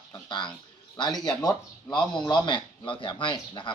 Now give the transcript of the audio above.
ต่างๆ รายละเอียดรถล้อมงล้อแม็กเราแถมให้นะครับ